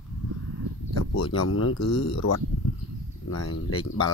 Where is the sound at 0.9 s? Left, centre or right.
Left.